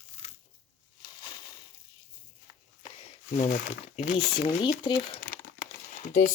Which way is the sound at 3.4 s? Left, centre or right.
Left.